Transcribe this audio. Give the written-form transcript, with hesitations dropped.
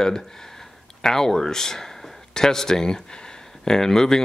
Hours testing and moving.